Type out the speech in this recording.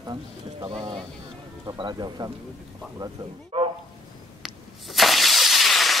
Que estava preparat ja el camp, els forats.